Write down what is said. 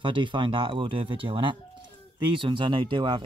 If I do find out, I will do a video on it. These ones I know do have